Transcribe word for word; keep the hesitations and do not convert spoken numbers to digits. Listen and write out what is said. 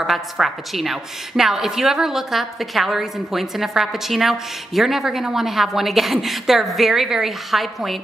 Starbucks Frappuccino. Now, if you ever look up the calories and points in a Frappuccino, you're never gonna wanna have one again. They're very, very high point.